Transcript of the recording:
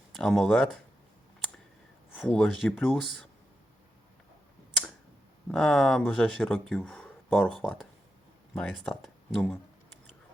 AMOLED Full HD+. На ближайші років пару хватить. Має стати, думаю.